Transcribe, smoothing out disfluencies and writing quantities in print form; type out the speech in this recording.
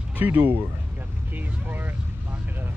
Two-door. Got the keys for it. Lock it up.